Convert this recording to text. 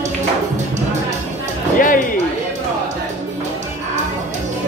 E aí?